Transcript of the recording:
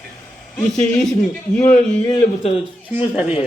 2월 2일부터 20살이에요.